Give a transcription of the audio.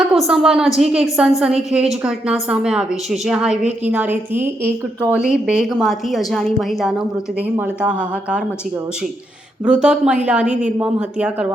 કોસંબા નજીક એક સનસનીખેજ ઘટના સામે આવી છે, જ્યાં હાઈવે કિનારેથી એક ટ્રોલી બેગમાંથી અજાણી મહિલાનો મૃતદેહ મળતા હાહાકાર મચી ગયો છે. મૃતક મહિલાની નિર્મમ હત્યા કરવા.